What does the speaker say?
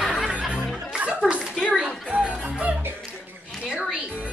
Super scary. Hairy.